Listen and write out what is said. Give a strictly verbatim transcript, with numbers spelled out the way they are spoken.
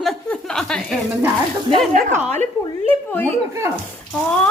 ഞാൻ ദേ, എന്റെ കാല് പൊള്ളിപ്പോയി. ആ.